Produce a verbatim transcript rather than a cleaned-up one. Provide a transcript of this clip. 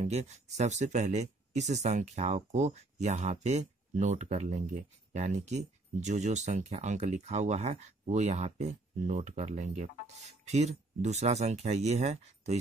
सबसे पहले इस संख्या को यहाँ पे नोट कर लेंगे, यानी कि जो जो संख्या अंक लिखा हुआ है वो यहाँ पे नोट कर लेंगे। फिर दूसरा संख्या ये है तो।